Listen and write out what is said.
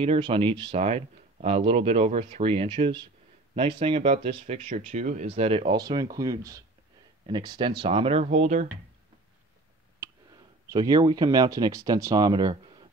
On each side, a little bit over 3 inches. Nice thing about this fixture too is that it also includes an extensometer holder. So here we can mount an extensometer.